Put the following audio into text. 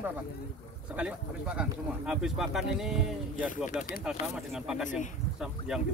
Berapa? Sekali habis pakan semua. Habis pakan ini ya 12 kintal sama dengan pakan yang.